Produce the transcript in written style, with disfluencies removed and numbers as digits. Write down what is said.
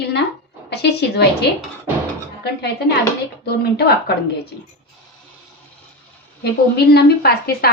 ना असे शिजवायचे, झाकण ठेवायचं आणि अजून 1-2 मिनटं वाफ काढून घ्यायची. हे बोंबील ना मी 5 ते 6.